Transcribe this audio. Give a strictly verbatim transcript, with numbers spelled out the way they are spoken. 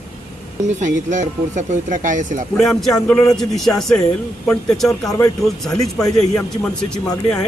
तुम्ही सांगितलं, पुढचा पवित्रा काय असेल आपला? पुढे आमची आंदोलनाची दिशा असेल, पण त्याच्यावर कारवाई ठोस झालीच पाहिजे, ही आमची मनसेची मागणी आहे.